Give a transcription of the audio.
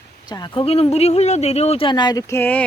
자, 거기는 물이 흘러 내려오잖아, 이렇게.